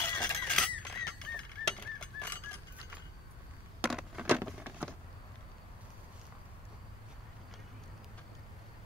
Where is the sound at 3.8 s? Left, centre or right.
Centre.